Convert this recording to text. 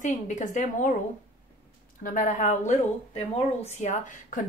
Thing, because their moral, no matter how little their morals here,